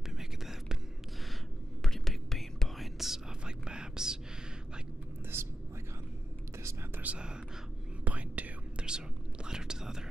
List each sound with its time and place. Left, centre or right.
0.2 s whispering: centre
1.8 s whispering: centre
5.3 s whispering: right
7.0 s whispering: centre